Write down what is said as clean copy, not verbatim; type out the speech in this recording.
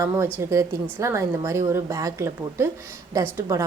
வச்சுருக்கிற திங்ஸ்லாம் நான் இந்த மாதிரி ஒரு பேக்கில் போட்டு டஸ்ட்டு படாமல்.